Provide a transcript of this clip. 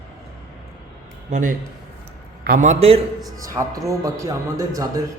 মানে আমাদের ছাত্র বা কি আমাদের যাদের।